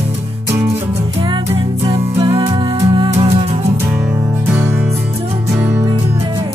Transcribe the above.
From the heavens above. So don't you be late.